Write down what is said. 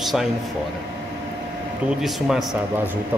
Saindo fora. Tudo esfumaçado, o azul tá